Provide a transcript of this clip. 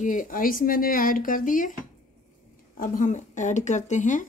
ये आइस मैंने ऐड कर दी है। अब हम ऐड करते हैं।